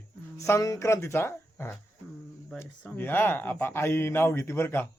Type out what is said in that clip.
संक्रांतीचा हा. बरं. घे हा, आता आई नाव घेते बरं का.